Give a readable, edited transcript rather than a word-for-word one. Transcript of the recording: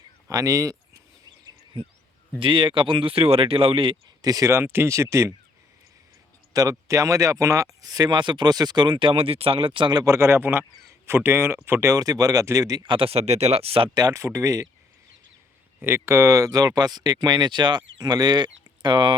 आणि जी एक आपण दुसरी व्हरायटी लावली ती श्रीराम 303, तर त्यामध्ये आपण सेम असं प्रोसेस करून त्यामध्ये चांगल्यात चांगल्या प्रकारे आपण फुट्यावरती भर घातली होती. आता सध्या त्याला 7 ते 8 फुटवे आहे. एक जवळपास एक महिन्याच्या मला.